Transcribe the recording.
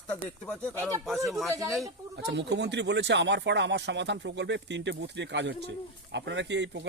দেখতে পাচ্ছে, কারণ পাশে মাটি নেই। আচ্ছা, মুখ্যমন্ত্রী বলেছে আমার পাড়া আমার সমাধান প্রকল্পে 3টে বুথ নিয়ে কাজ হচ্ছে। আপনারা কি এই প্রকল্প?